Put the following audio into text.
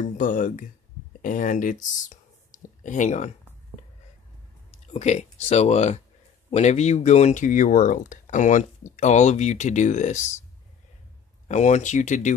Bug, and it's, hang on. Okay, so, whenever you go into your world, I want all of you to do this. I want you to do